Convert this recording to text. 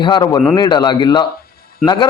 ಪರಿಹಾರವನ್ನು ನೀಡಲಾಗಿಲ್ಲ. ನಗರ.